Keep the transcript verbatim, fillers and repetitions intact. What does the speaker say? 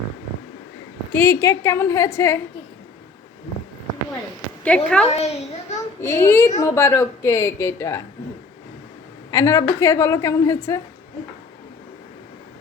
কি কেক কেমন হয়েছে? কেক খাও। ঈদ মোবারক কেক এটা। এনার আব্বু খেয়ে বলো কেমন হয়েছে।